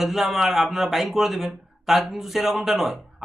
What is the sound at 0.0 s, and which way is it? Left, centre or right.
Speech, centre.